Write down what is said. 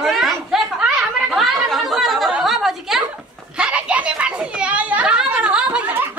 देख आय हमरा के हो भौजी के। अरे के नहीं मानी। कहां बड़ा हो भैया?